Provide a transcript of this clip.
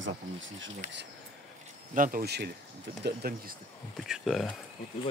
По-моему, если не ошибаюсь. Дантово ущелье, дантисты. Почитаю. Вот.